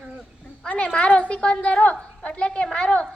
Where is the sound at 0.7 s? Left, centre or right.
Left.